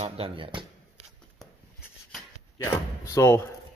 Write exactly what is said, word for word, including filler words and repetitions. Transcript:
Not done yet. Yeah, so.